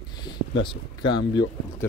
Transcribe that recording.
Adesso cambio il